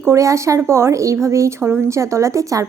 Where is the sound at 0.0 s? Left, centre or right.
Right.